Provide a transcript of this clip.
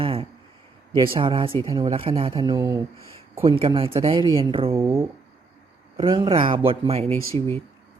เดี๋ยวชาวราศีธนูลัคนาธนู คุณกำลังจะได้เรียนรู้ เรื่องราวบทใหม่ในชีวิต